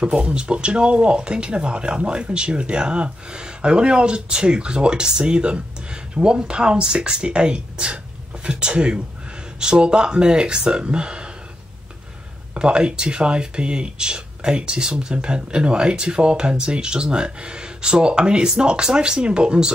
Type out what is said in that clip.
For buttons, but do you know what? Thinking about it, I'm not even sure they are. I only ordered two because I wanted to see them. £1.68 for two. So that makes them about 85p each. 80 something pence, no, 84 pence each, doesn't it? So, I mean, it's not, because I've seen buttons.